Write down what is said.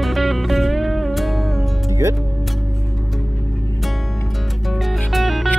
You good?